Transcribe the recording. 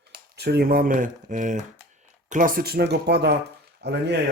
Czyli mamy klasycznego pada, ale nie.